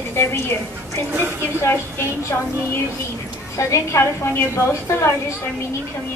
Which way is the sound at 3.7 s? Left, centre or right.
Left.